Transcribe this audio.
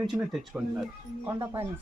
నుంచి మీరు తెచ్చుకుంటున్నారు? కొండపైన.